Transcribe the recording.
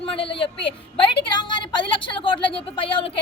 మండలిలో చెప్పి బయటికి రాగానే 10 లక్షల కోట్లు అని చెప్పి పయ్యావుల.